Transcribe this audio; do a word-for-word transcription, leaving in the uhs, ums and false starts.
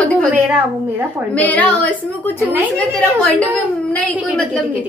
वो मेरा वो मेरा पॉइंट मेरा उसमें कुछ उसमें तेरा point of view नहीं, कोई मतलब नहीं।